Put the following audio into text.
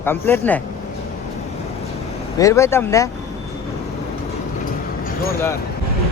Complete ને વીરભાઈ, તમને? જોરદાર.